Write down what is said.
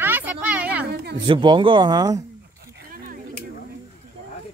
Ah, se puede ya. Supongo, ajá.